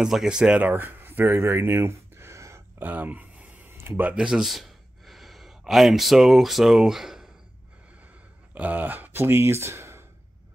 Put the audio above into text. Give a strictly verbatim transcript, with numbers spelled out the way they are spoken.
Like I said, are very, very new. Um, but this is, I am so, so uh, pleased.